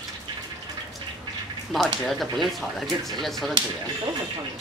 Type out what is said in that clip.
妈觉得都不用炒了，就直接吃就可以了。都好炒。